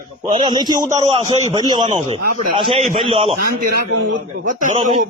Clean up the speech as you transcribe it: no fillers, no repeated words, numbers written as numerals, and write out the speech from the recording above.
અરે નથી ઉતારવો, આ છે ઈ ભરી લેવાનો છે. આ છે ઈ ભરી લો, હાલો. શાંતિ રાખો, હું બરોબર.